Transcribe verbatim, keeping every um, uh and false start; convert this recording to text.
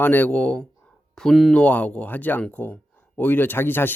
화내고 분노하고 하지 않고 오히려 자기 자신.